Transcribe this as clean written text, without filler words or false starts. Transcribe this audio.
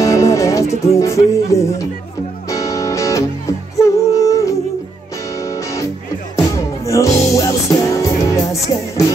I might have to break free, yeah. Ooh. No, I was never a nice guy.